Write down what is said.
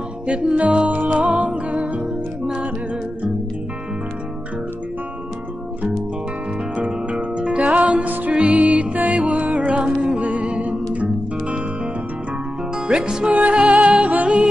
It no longer mattered. Down the street they were rumbling. Bricks were heavily.